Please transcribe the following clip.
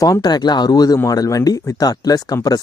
Form ட்ராக்ல 60 model வண்டி with atlas.